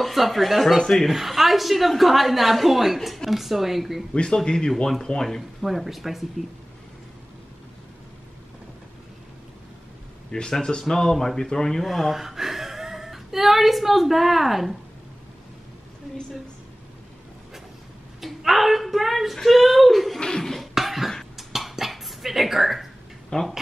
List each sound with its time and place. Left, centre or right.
0.0 s a woman's voice: centre
4.1 s speech: centre
10.3 s speech: centre
11.8 s speech: centre
18.2 s a woman's voice: centre
20.2 s speech: centre
20.5 s a sound: centre
21.4 s dishes: centre
23.3 s speech: centre